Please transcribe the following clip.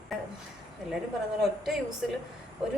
എല്ലാവരും പറയുന്ന പോലെ ഒറ്റ യൂസിൽ ഒരു